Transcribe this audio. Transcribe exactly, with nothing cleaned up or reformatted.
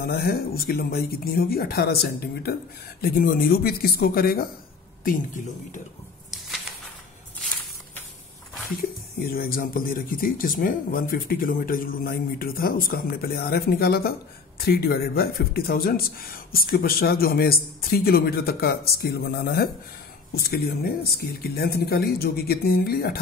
है उसकी लंबाई कितनी होगी, अठारह सेंटीमीटर, लेकिन वो निरूपित किसको करेगा, तीन किलोमीटर को। ठीक है, ये जो एग्जांपल दे रखी थी जिसमें एक सौ पचास किलोमीटर जो नाइन मीटर था, उसका हमने पहले आर एफ निकाला था three divided by fifty thousand. उसके पश्चात जो हमें थ्री किलोमीटर तक का स्केल बनाना है उसके लिए हमने स्केल की लेंथ निकाली जो कि कितनी निकली, अठारह।